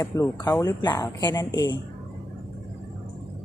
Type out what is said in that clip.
ปลูกเขาหรือเปล่าแค่นั้นเอง